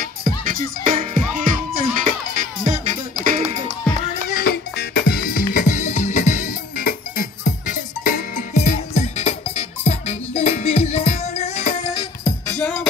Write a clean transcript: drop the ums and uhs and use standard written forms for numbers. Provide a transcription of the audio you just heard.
Just clap your hands. Nothing but the Holy Ghost party. Just clap your hands. Clap a little bit louder. Jump.